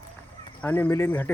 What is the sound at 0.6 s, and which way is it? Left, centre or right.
Speech, centre.